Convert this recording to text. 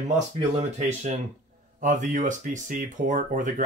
It must be a limitation of the USB-C port or the